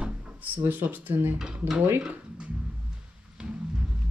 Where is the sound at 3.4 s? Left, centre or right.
Right.